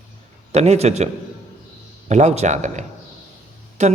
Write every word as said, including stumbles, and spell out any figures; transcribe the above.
တစ်နှစ်ကျော်ကျော်ဘယ်လောက်ကြာတယ်လဲ။